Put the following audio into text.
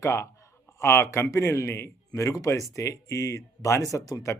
ఆ కంపెనీలని మెరుగుపరిస్తే ఈ బానిసత్వం.